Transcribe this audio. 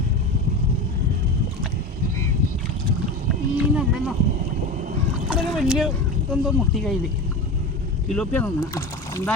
മീനല്ലല്ലോ, ഇവിടെ ഒരു വലിയ എന്തോ മുട്ടി കയ്യിൽ കിലോപ്പിയ തോന്നണം. എന്താ?